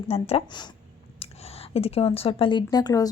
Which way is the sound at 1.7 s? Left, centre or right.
Left.